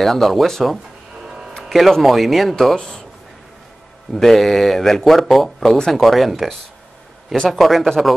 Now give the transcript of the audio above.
Llegando al hueso, que los movimientos del cuerpo producen corrientes. Y esas corrientes se producen.